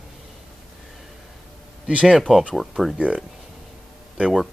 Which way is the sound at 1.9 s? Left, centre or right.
Right.